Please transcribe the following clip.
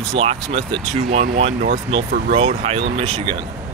Locksmith at 211 North Milford Road, Highland, Michigan.